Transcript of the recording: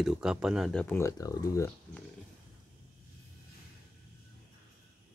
Itu kapan ada pun nggak tahu juga.